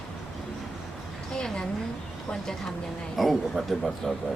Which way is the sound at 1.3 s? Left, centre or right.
Centre.